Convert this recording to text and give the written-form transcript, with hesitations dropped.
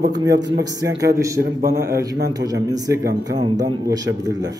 Bakım yaptırmak isteyen kardeşlerim bana Ercüment Hocam Instagram kanalından ulaşabilirler.